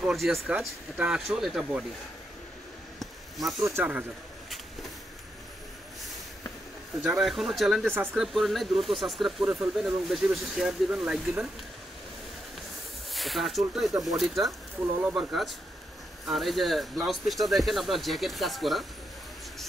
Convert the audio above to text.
Gorgeous কাজ, এটা আঁচল, এটা বডি, মাত্র 4000। তো যারা এখনও চ্যানেলটি সাবস্ক্রাইব করেন নাই, দ্রুত সাবস্ক্রাইব করে ফেলবেন এবং বেশি বেশি শেয়ার দিবেন, লাইক দিবেন। এটা আঁচলটা, এটা বডিটা, ফুল অল ওভার কাজ। আর এই যে ব্লাউজ পিসটা দেখেন, আপনার জ্যাকেট কাজ করা।